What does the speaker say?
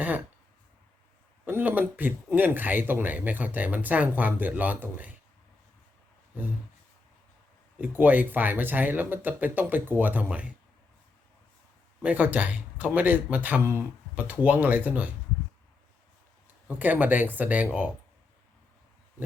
ฮะ แล้วมันผิดเงื่อนไขตรงไหนไม่เข้าใจมันสร้างความเดือดร้อนตรงไหน กลัวอีกฝ่ายมาใช้แล้วมันจะไปต้องไปกลัวทำไม ไม่เข้าใจเขาไม่ได้มาทำประท้วงอะไรซะหน่อย เขาแค่มาแสดงออก